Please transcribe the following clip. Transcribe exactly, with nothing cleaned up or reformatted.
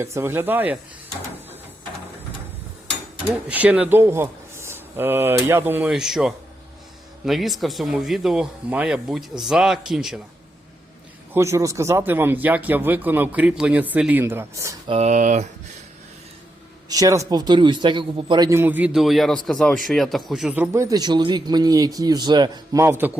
Як це виглядає. Ну, ще недовго. Е, я думаю, що навіска в цьому відео має бути закінчена. Хочу розказати вам, як я виконав кріплення циліндра. Е, ще раз повторюсь, так як у попередньому відео я розказав, що я так хочу зробити, чоловік мені, який вже мав таку